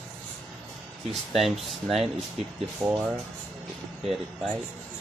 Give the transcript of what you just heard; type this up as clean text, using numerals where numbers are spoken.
6 times 9 is 54. Carry 5.